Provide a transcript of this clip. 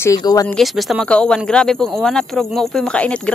Sig uwan, guys, basta magkauwan, grabe pong uwan na, pero mo po'y makainit.